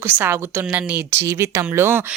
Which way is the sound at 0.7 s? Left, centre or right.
Centre.